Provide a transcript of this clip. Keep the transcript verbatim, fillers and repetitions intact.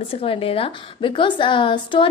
முடிச்சுக்க வேண்டியதான். Because story.